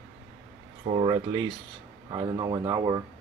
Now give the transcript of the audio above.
for at least, I don't know, an hour.